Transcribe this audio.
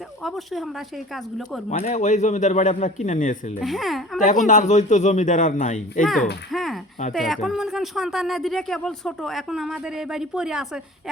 অবশ্যই আমরা সেই কাজগুলো করবো। মানে ওই জমিদার বাড়ি আপনারা কিনে নিয়েছিলেন? তো হ্যাঁ, আমরা কিনছি। এখন আর ওই তো জমিদার আর নাই, এই তো। হ্যাঁ, তো এখন মনে করেন সন্তানাদিরা কেবল ছোট, এখন আমাদের এই বাড়ি পড়ে আছে।